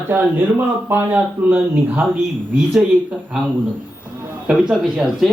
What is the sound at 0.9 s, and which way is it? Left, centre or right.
Speech, right.